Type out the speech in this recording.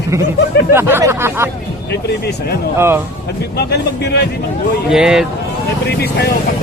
May previous, ayan oh. Oh. Magaling magbiro si Mang Boy. Yes. May previous kayo. Pag